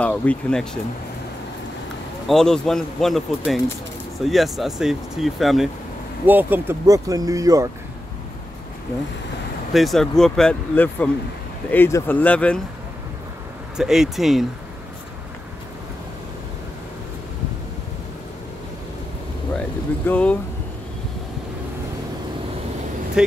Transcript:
Reconnection. All those wonderful things. So yes, I say to you family, welcome to Brooklyn, New York. You know, place I grew up at, lived from the age of 11 to 18. Right, here we go. Take